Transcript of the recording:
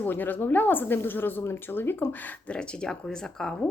Сьогодні розмовляла з одним дуже розумним чоловіком. До речі, дякую за каву.